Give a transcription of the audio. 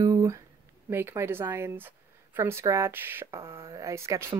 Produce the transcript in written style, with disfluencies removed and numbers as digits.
Make my designs from scratch. I sketch them.